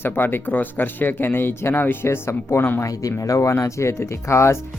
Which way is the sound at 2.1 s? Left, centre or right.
Left.